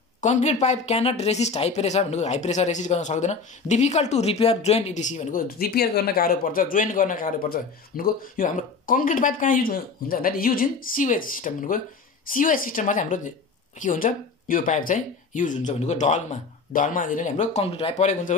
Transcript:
Concrete pipe cannot resist high pressure भनेको high pressure resist गर्न सक्दैन। Difficult to repair joint etc भनेको repair गर्न गाह्रो पर्छ, जोइन्ट गर्न गाह्रो पर्छ। भनेको यो हाम्रो कङ्क्रिट पाइप कहाँ युज हुन्छ भन्दाखेरि use in sewage system भनेको सिवेज सिस्टममा चाहिँ हाम्रो के हुन्छ, यो पाइप चाहिँ युज हुन्छ भनेको ढलमा जेनरली हाम्रो कङ्क्रिट पाइप परेको हुन्छ।